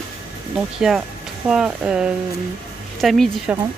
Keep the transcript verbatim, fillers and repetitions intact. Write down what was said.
Donc il y a trois euh, tamis différents.